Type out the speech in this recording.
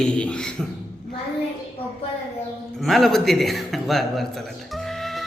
मला नाही, पप्पाला द्या. मला बुद्धी द्या. बर बर, चला.